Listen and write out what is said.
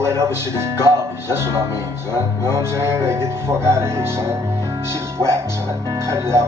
That other shit is garbage. That's what I mean, son. You know what I'm saying? Like, get the fuck out of here, son. Shit is whack, son. Cut it out.